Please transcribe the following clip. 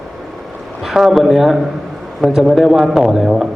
ภาพวันเนี้ย มันจะไม่ได้วาดต่อแล้วอะ